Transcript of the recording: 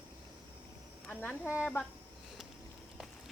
อันนั้นแท้บัก